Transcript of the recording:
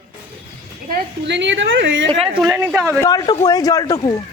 এখানে তুলে নিয়ে যেতে পারবে? এখানে তুলে নিতে হবে জলটুকু, এই জলটুকু।